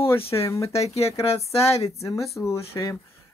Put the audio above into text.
Слушаем, мы такие красавицы, мы слушаем.